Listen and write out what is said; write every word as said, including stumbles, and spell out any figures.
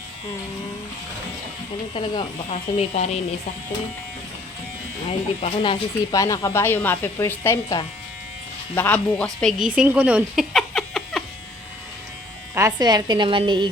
Ah, ano talaga, baka sumipa rin eh, sakto eh. Ay, hindi pa ako nasisipa ng kabayo. Mape first time ka. Baka bukas pa gising ko nun. Kaswerte naman ni.